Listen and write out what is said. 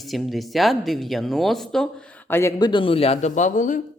80, 90, а якби до нуля додали?